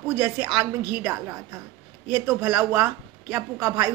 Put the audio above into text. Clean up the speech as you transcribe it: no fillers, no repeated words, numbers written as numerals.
अपू जैसे आग में घी डाल रहा था। ये तो भला हुआ कि अपू का भाई।